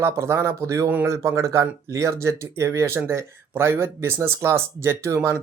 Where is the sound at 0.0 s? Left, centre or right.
Right.